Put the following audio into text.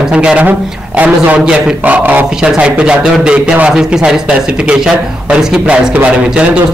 Samsung कह रहा हूँ, अमेज़न की ऑफिशियल साइट पे जाते हैं और देखते हैं वहां से इसकी सारी स्पेसिफिकेशन और इसकी प्राइस के बारे में। चलें दोस्तों।